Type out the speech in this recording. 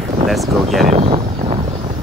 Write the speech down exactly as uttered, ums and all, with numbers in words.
Let's go get it.